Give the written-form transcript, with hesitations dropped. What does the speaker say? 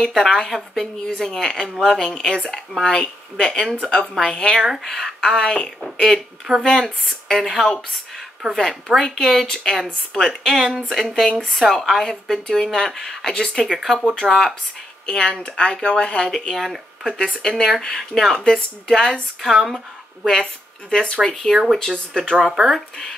That I have been using it and loving is the ends of my hair. It prevents and helps prevent breakage and split ends and things. So I have been doing that. I just take a couple drops and I go ahead and put this in there. Now this does come with this right here, which is the dropper.